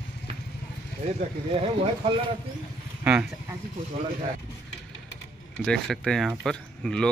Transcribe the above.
ये देखिए है वही खल्ला रहते हैं। हाँ, देख सकते हैं यहाँ पर लोग।